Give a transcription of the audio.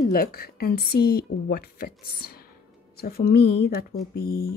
Look and see what fits. So for me, that will be